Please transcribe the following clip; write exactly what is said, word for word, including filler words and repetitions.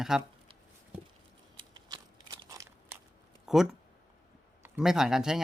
นะครับ ครุฑ ไม่ผ่านการใช้งาน